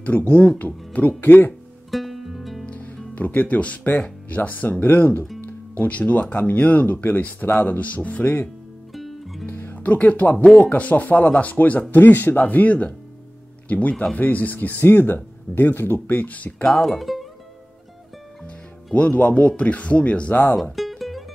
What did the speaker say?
Pergunto, por quê? Porque teus pés, já sangrando, continua caminhando pela estrada do sofrer? Porque tua boca só fala das coisas tristes da vida, que muita vez esquecida, dentro do peito se cala? Quando o amor perfume exala,